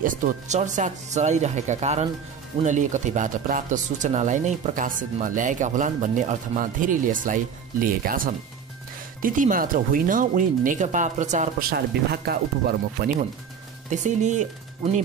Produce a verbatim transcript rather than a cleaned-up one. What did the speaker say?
यस्तो चर्चा चलाइरहेका कारण उनले कतैबाट प्राप्त सूचनालाई नै प्रकाशनमा ल्याएका होलान् भन्ने अर्थमा धेरैले यसलाई लिएका छन्। त्यति मात्र होइन, उनी नेकपा प्रचार प्रसार विभागका उपप्रमुख पनि हुन्। त्यसैले उनी।